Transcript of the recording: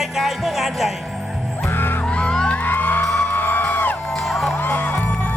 กายเพื่องานใหญ่